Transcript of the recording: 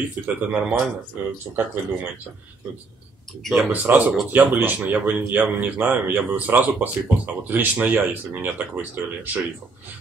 Это нормально? Как вы думаете? Вот я бы сразу, вот я бы лично, я не знаю, я бы сразу посыпался. Вот лично я, если бы меня так выставили шерифом.